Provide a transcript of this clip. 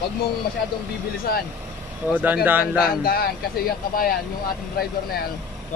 Huwag mong masyadong bibilisan. Oh, dahan-dahan lang. Dahan-dahan kasi yung kabayan, yung ating driver na yan,